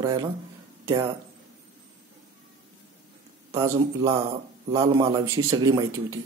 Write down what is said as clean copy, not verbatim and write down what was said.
त्या लाल महालाविषयी सगळी माहिती होती.